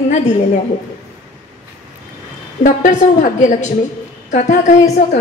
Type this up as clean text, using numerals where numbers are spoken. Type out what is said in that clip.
दिलेले आहेत. डॉक्टर सौ भाग्यलक्ष्मी, कथा कहे सो.